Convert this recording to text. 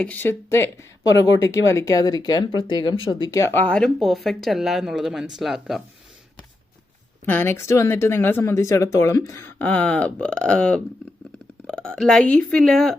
ലക്ഷ്യത്തെ പുറകോട്ടേക്ക് വലിക്കാതിരിക്കാൻ പ്രത്യേകം ശ്രദ്ധിക്കുക. ആരും പെർഫെക്റ്റ് അല്ല എന്നുള്ളത് മനസ്സിലാക്കുക. നെക്സ്റ്റ് വന്നിട്ട് നിങ്ങളെ സംബന്ധിച്ചിടത്തോളം ലൈഫിൽ